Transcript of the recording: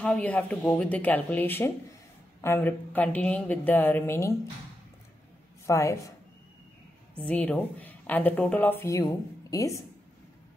How you have to go with the calculation. I am continuing with the remaining 5, 0, and the total of U is